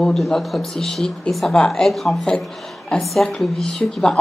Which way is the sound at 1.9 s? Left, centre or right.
Centre.